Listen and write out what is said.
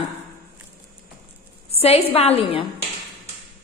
6 balinhas.